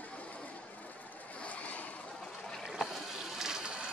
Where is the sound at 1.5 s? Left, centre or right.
Left.